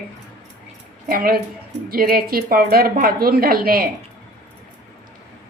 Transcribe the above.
त्यामुळे जिऱ्याची पावडर भाजून घालणे.